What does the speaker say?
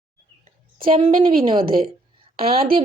ചെമ്പൻ വിനോദ്. ആദ്യ.